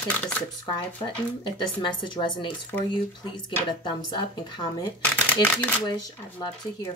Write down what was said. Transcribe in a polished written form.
Hit the subscribe button. If this message resonates for you, please give it a thumbs up and comment. If you wish, I'd love to hear